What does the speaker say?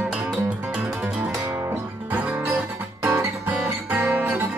(no speech)